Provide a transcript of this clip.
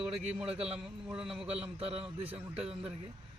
కూడా ఈ మూఢనమ్మకాలు నమ్ముతారనే ఉద్దేశం ఉంటుంది అందరికీ.